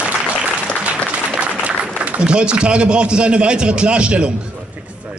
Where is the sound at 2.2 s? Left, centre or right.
Right.